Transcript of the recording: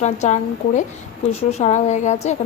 চান করে পুজো সারা হয়ে গেছে। এখানে।